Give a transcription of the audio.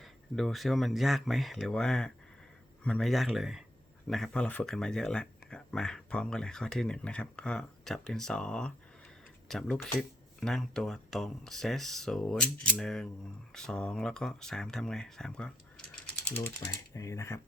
ดูซิว่ามันยากไหมหรือว่า มันไม่ยากเลย นะครับเพราะเราฝึกกันมาเยอะแล้วมาพร้อมกันเลยข้อที่1นะครับก็จับดินสอ จับลูกชิดนั่งตัวตรงเซต0 1 2แล้วก็3ทำไง3ก็ ลูดไปอย่างนี้นะครับ